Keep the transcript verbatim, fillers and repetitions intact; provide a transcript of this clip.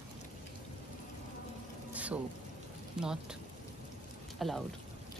So not allowed.